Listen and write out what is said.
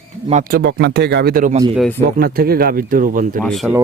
মাত্র বকনা থেকে গাভীতে রূপান্তরিত হয়েছে। বকনার থেকে গাভীতে রূপান্তরিত হয়েছে। মাশাআল্লাহ।